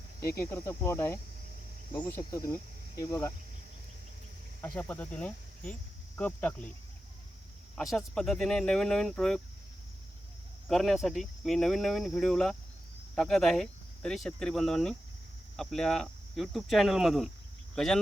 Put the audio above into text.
1 एकरचा plot आहे, बघू शकता तुम्ही. हे बघा, अशा पद्धतीने ही कप टाकली. अशाच पद्धतीने नवीन नवीन प्रयोग करण्यासाठी मी नवीन नवीन व्हिडिओला टाकत आहे. तरी शेतकरी बांधवांनी आपल्या यूट्यूब चॅनलमधून गजानन.